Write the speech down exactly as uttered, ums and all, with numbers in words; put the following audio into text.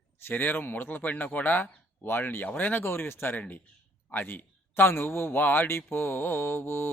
శరీరం ముడతలు పడినా కూడా వాళ్ళని ఎవరైనా గౌరవిస్తారండి. అది తనువు వాడిపోవు.